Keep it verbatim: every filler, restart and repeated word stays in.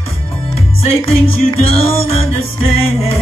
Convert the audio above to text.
Say things you don't understand.